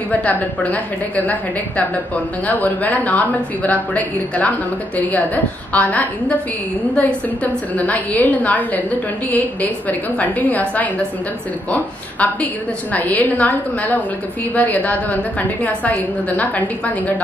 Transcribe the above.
Fever tablet போடுங்க. Headache இருந்தால் headache tablet போடுங்க. ஒருவேளை நார்மல் ஃபீவராக கூட இருக்கலாம், நமக்கு தெரியாது. ஆனால் இந்த சிம்டம்ஸ் இருந்ததுன்னா 7 நாள்ல இருந்து 28 டேஸ் வரைக்கும் கண்டினியூஸாக இந்த சிம்டம்ஸ் இருக்கும். அப்படி இருந்துச்சுன்னா 7 நாளுக்கு மேலே உங்களுக்கு ஃபீவர் ஏதாவது வந்து கண்டினியூஸாக இருந்ததுன்னா கண்டிப்பாக நீங்கள்